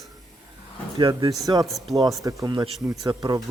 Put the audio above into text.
50 з пластиком почнуться проблеми.